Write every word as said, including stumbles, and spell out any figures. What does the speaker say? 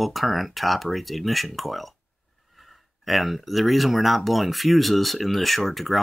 Current to operate the ignition coil. And the reason we're not blowing fuses in this short to ground